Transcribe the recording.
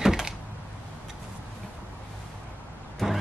(no speech)